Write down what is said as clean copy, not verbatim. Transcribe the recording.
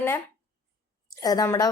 തന്നെ നമ്മുടെ